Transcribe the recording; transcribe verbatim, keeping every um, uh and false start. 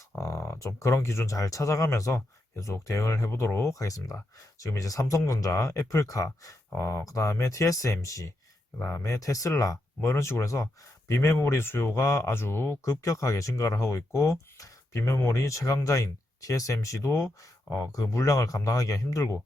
어, 좀 그런 기준 잘 찾아가면서 계속 대응을 해보도록 하겠습니다. 지금 이제 삼성전자, 애플카, 어, 그 다음에 티에스엠씨, 그 다음에 테슬라 뭐 이런 식으로 해서 비메모리 수요가 아주 급격하게 증가를 하고 있고, 비메모리 최강자인 티에스엠씨도 어, 그 물량을 감당하기가 힘들고.